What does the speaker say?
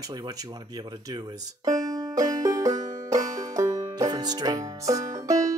Essentially what you want to be able to do is different strings.